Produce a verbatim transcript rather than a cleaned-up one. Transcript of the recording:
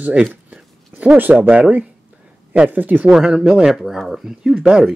This is a four cell battery at fifty-four hundred milliamp hour. Huge battery.